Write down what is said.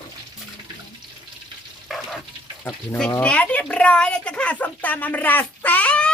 ครับพี่น้อง เสร็จแล้วเรียบร้อยแล้วจ้ะค่ะ ส้มตำอำราแซ่